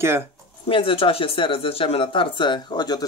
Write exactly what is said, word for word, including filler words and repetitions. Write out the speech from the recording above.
W międzyczasie ser zetrzemy na tarce. Chodzi o to,